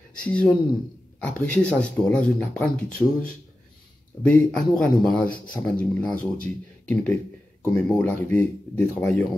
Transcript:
Si zot inn apresie sa zistwar la, zot inn aprann kiksoz, be anou rann omaz sa bann dimoun la zordi ki nou pe komemor larive de travayer